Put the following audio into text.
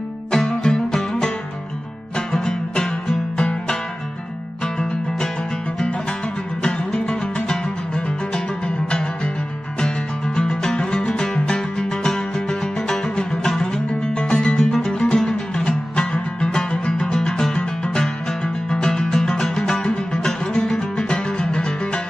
(no speech)